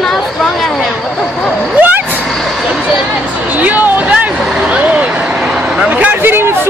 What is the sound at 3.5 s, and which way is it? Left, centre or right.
Speech, centre.